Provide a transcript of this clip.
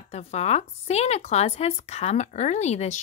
The fox, Santa Claus has come early this